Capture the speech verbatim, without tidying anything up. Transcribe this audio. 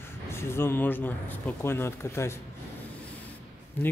Сезон можно спокойно откатать.